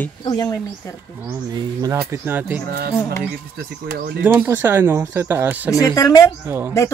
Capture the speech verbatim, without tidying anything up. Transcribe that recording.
Oh, yung may meter. Ah, may malapit na ate. Grabe, makikipista si Kuya Olive. Doon po sa ano, sa taas. Sa may, Settlement? Oo. Dito.